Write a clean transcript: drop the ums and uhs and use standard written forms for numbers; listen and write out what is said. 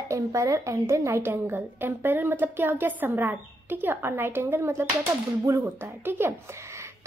Emperor and the nightingale. Emperor मतलब क्या हो गया? सम्राट, ठीक है। और नाइटेंगल मतलब क्या होता है? बुलबुल होता है, ठीक है।